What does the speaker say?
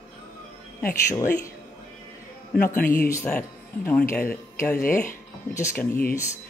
Actually, we're not going to use that. I don't want to go there. We're just going to use